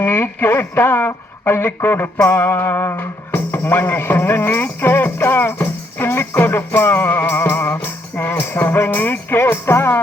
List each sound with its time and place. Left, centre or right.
0.0 s speech: left